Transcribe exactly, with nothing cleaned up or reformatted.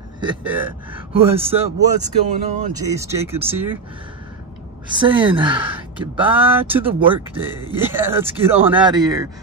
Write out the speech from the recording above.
Yeah. What's up? What's going on? Jace Jacobs here, saying goodbye to the workday. Yeah, let's get on out of here.